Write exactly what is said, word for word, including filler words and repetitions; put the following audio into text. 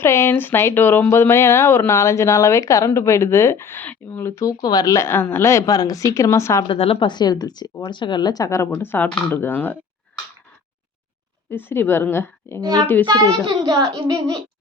Friends, night ஒரு ஒம்பது மணி ஆனால் ஒரு நாலஞ்சு நாளாகவே கரண்ட்டு போயிடுது. இவங்களுக்கு தூக்கம் வரல. அதனால் பாருங்கள், சீக்கிரமாக சாப்பிட்டதால பசி எடுத்துச்சு. உடச்சக்கடல சக்கரை போட்டு சாப்பிட்டுட்டு இருக்காங்க. விசிறி பாருங்கள், எங்கள் வீட்டு விசிறி தான். செஞ்சா இப்படி.